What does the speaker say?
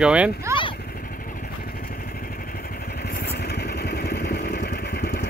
Go in? No.